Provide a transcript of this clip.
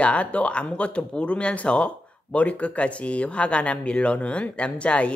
야, 너 아무것도 모르면서. 머리끝까지 화가 난 밀러는 남자아이.